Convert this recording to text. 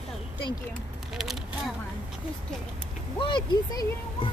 Thank you. Just kidding. What? You said you didn't want.